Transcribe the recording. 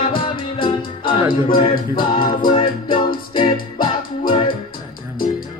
Babylon. Onward, forward, don't step backward.